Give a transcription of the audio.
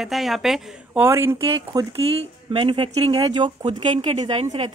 रहता है यहाँ पे, और इनके खुद की मैन्युफैक्चरिंग है, जो खुद के इनके डिज़ाइन रहते।